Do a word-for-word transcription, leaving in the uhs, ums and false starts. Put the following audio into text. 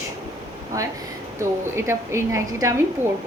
হয়। তো এটা, এই নাইটিটা আমি পরবো।